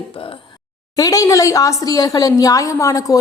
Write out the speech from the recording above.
இடைநிலை ஆசிரியர்களின் நியாயமான.